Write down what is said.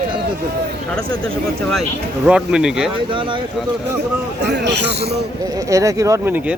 1450 করছে ভাই। রড মিনিকে। এটা কি রড মিনিকেট?